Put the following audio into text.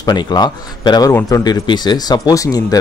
பண்ணிக்கலாம். Per hour 120 rupees. Suppose இங்கே இந்த